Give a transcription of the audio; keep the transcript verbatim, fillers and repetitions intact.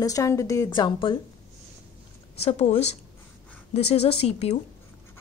Understand the example. Suppose this is a C P U.